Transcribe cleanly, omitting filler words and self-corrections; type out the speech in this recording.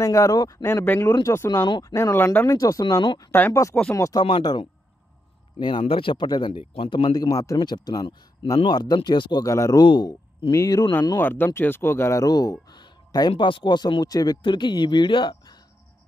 గారు, నేను బెంగళూరు నుంచి వస్తున్నాను, నేను లండన్ నుంచి వస్తున్నాను, టైంపాస్ కోసం వస్తామా అంటారు. నేను అందరికీ చెప్పట్లేదండి, కొంతమందికి మాత్రమే చెప్తున్నాను. నన్ను అర్థం చేసుకోగలరు, మీరు నన్ను అర్థం చేసుకోగలరు. టైంపాస్ కోసం వచ్చే వ్యక్తులకి ఈ వీడియో.